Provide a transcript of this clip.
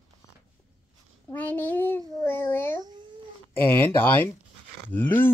My name is Lulu. And I'm Lou.